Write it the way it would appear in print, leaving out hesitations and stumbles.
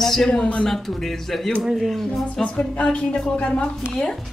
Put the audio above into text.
Isso é uma natureza, viu? Lindo. Nossa, mas aqui ainda colocaram uma pia.